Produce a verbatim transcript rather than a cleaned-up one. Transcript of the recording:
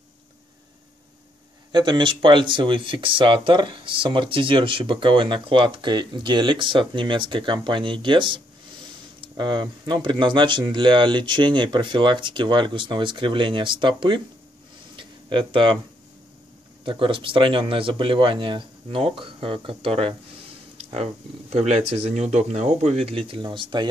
Это межпальцевый фиксатор с амортизирующей боковой накладкой Helix от немецкой компании Gess. Он предназначен для лечения и профилактики вальгусного искривления стопы. Это такое распространенное заболевание ног, которое появляется из-за неудобной обуви, длительного стояния.